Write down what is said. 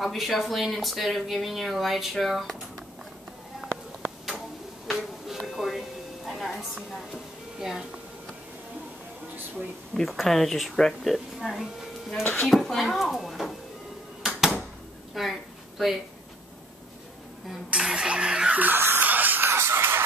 I'll be shuffling instead of giving you a light show. We're recording. I know, I see that. Yeah. Just wait. You've kind of just wrecked it. Sorry. No, keep it playing. Ow! Alright, play it.